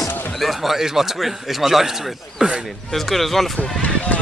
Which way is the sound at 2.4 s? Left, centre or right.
Right.